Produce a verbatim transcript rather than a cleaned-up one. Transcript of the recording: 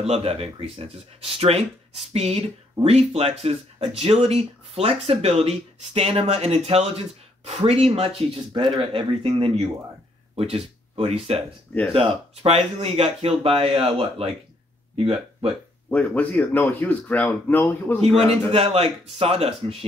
I'd love to have increased senses. Strength, speed, reflexes, agility, flexibility, stamina, and intelligence. Pretty much he's just better at everything than you are, which is what he says. Yes. So, surprisingly, he got killed by, uh, what? Like, you got, what? Wait, was he? No, he was ground. No, he wasn't. He went into that, like, sawdust machine.